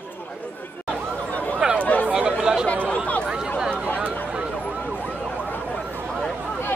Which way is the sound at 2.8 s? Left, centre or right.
Left.